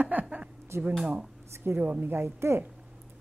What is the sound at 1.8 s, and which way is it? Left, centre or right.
Speech, right.